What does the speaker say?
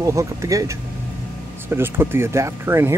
We'll hook up the gauge. So I just put the adapter in here.